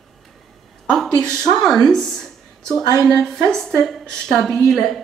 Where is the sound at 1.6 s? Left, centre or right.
Centre.